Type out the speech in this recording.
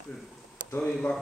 Дой.